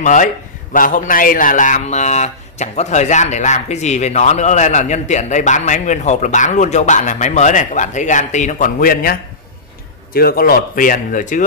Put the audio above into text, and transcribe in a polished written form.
Mới. Và hôm nay là làm chẳng có thời gian để làm cái gì về nó nữa, nên là nhân tiện đây bán máy nguyên hộp là bán luôn cho các bạn này. Máy mới này, các bạn thấy garanti nó còn nguyên nhá, chưa có lột viền rồi chưa.